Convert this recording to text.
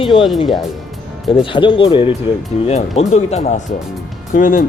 좋아지는 게 아니에요. 근데 자전거로 예를 들면 언덕이 딱 나왔어. 그러면은.